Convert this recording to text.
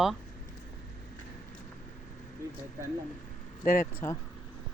Kahit saan lang. Diretso.